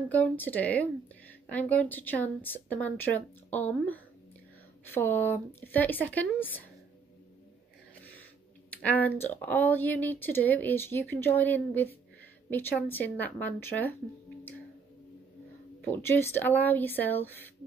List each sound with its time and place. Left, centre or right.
0.1 s speech: centre
8.8 s speech: centre
15.8 s speech: centre